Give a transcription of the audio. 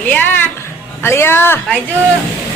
അളിയാ. അളിയാ. ബൈജു.